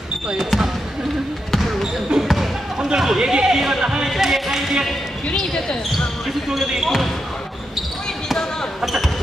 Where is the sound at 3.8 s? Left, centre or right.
Centre.